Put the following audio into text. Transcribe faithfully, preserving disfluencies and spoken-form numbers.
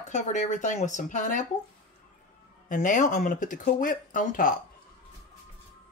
Covered everything with some pineapple. And now I'm gonna put the Cool Whip on top.